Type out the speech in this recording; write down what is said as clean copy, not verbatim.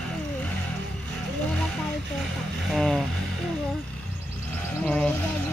బీరకాయ తోట.